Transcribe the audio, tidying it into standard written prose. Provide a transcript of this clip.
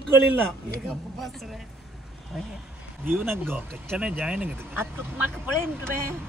कळिल ना. भिवू नाका गो, कच्चा जायना. आतां तुका म्हाका पळय न्ही तुवें.